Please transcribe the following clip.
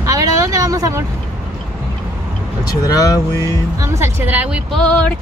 A ver, ¿a dónde vamos, amor? Al Chedraui. Vamos al Chedraui porque